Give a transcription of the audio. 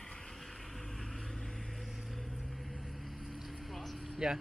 Yeah.